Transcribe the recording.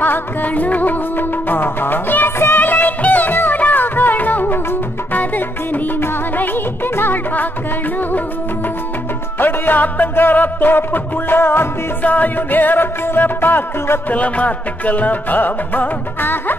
பார்க்கணும். ஆஹா. என் சேலைக்கு நூலாகணும், அதுக்கு நீ மாலைக்கு நாள் பார்க்கணும். அடி ஆத்தங்கர தோப்புக்குள்ள அந்தி சாயும் நேரத்துல பாக்குவத்துல மாத்திக்கலாம் அம்மா. ஆஹா.